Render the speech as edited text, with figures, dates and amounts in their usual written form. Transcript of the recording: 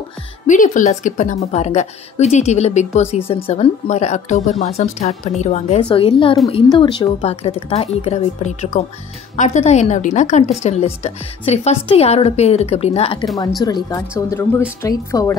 Video ஃபுல்லாக skip பண்ணாமல் பாருங்கள். விஜய் டிவியில் Bigg Boss season 7 வர அக்டோபர் மாதம் ஸ்டார்ட் பண்ணிடுவாங்க. ஸோ எல்லாரும் இந்த ஒரு ஷோவை பார்க்குறதுக்கு தான் ஈகராக வெயிட் பண்ணிட்டு இருக்கோம். அடுத்ததான் என்ன அப்படின்னா கண்டஸ்டன்ட் லிஸ்ட். சரி, ஃபர்ஸ்ட் யாரோட பேர் இருக்குது அப்படின்னா ஆக்டர் மன்சூர் அலிகான். ஸோ வந்து ரொம்பவே ஸ்ட்ரைட் ஃபார்வர்டாக.